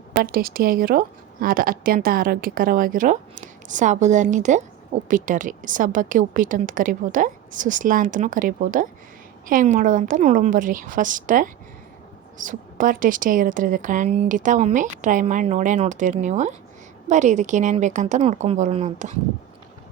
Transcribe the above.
Super ಟೇಸ್ಟಿಯಾಗಿರೋ ಅತ್ಯಂತ ಆರೋಗ್ಯಕರವಾಗಿರೋ ಸಾಬುದಾನಿದ ಉಪ್ಪಿಟ್ಟು ರೀ. ಸಬ್ಬಕ್ಕಿ ಉಪ್ಪಿಟ್ಟು ಅಂತ ಕರಿಬೋದು, ಸುಸ್ಲಾ ಅಂತಲೂ ಕರಿಬೋದು. ಹೆಂಗೆ ಮಾಡೋದಂತ ನೋಡೋಂಬರ್ರಿ. ಫಸ್ಟ್ ಸೂಪರ್ ಟೇಸ್ಟಿಯಾಗಿರುತ್ತೆ ರೀ ಇದು. ಖಂಡಿತ ಒಮ್ಮೆ ಟ್ರೈ ಮಾಡಿ ನೋಡೇ ನೋಡ್ತೀರಿ ನೀವು. ಬರ್ರಿ, ಇದಕ್ಕೆ ಏನೇನು ಬೇಕಂತ ನೋಡ್ಕೊಂಬರೋಣ ಅಂತ.